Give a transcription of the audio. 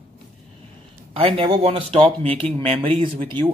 I never want to stop making memories with you.